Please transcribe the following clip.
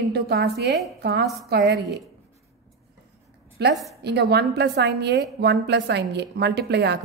Into cos A, cos square A plus இங்கே 1 plus sin A, 1 plus sin A multiply ஆகுது.